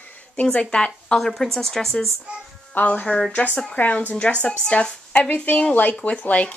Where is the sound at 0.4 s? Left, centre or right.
Left.